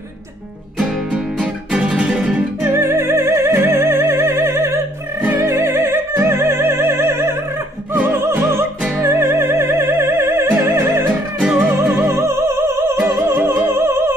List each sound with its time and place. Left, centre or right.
1.1 s music: centre
2.6 s music: right
11.3 s music: centre
11.9 s music: right